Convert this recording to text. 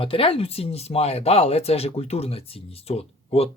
Матеріальну цінність має, да, але це ж і культурна цінність. От.